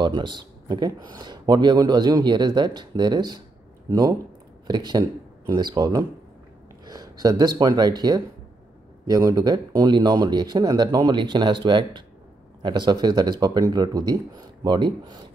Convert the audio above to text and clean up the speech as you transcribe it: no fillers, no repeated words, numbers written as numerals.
Corners. Okay, what we are going to assume here is that there is no friction in this problem. So at this point right here, we are going to get only normal reaction, and that normal reaction has to act at a surface that is perpendicular to the body.